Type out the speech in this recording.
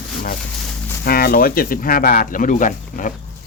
มา575 บาทเดี๋ยวมาดูกันนะครับ